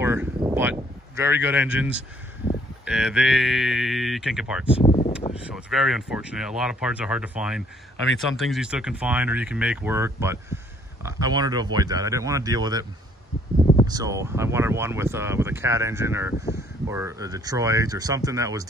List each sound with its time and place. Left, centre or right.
0.0 s speech: centre
4.8 s a sound: left
5.3 s speech: centre
13.8 s speech: centre